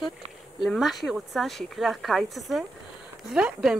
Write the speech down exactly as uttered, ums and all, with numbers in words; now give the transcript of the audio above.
למה שהיא רוצה שיקרה הקיץ הזה, ובהמשך.